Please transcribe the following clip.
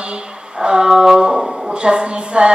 Účastní se.